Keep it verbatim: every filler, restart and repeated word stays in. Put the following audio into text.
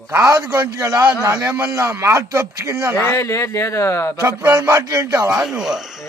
కాదు కొంచెం కదా, నానేమన్నా మాట తప్పుకున్నా? ఏ లేదు లేదు. చెప్పాలి మాట వింటావా నువ్వు?